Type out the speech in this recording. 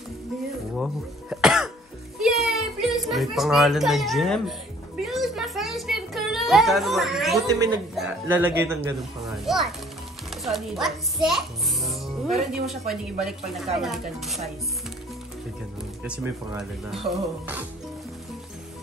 Wow. Yay! Blue's my May first pangalan na favorite color. Gem. Blue's my first favorite color. Magkano buti may naglalagay ng ganun pangalan. What? Sa Adidas. What's it? Pero hindi mo siya pwedeng ibalik pag nagkamali ka ng size. Ay, ganun. Kasi may pangalan na. Oo.